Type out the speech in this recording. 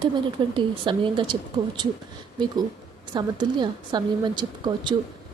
అద్భుతమైనటువంటి సమయంగా చెప్పుకోవచ్చు. మీకు సమతుల్య సమయం అని చెప్పుకోవచ్చు.